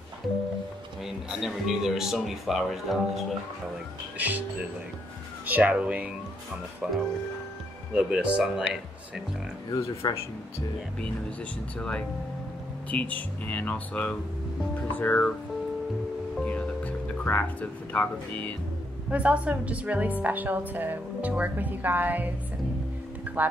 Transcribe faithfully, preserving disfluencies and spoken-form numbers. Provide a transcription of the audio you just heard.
I mean, I never knew there were so many flowers down this way. Like, there's like shadowing on the flower, a little bit of sunlight at the same time. It was refreshing to yeah. be in a position to like teach and also preserve, you know, the, the craft of photography. And it was also just really special to, to work with you guys and the collaboration.